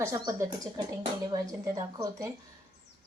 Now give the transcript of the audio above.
कशा पद्धतीचे कटिंग केले पाहिजे ते दाखवते.